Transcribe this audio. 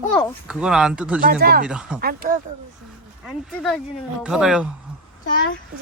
그건 안 뜯어지는 맞아. 겁니다. 안 뜯어지는. 안 뜯어지는 거고. 닫아요. 자.